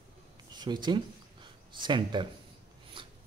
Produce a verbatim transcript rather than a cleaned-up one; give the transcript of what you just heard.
Switching center.